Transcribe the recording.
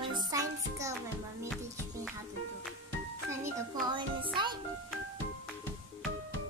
Science girl when mommy teach me how to do. So I need to put oil inside.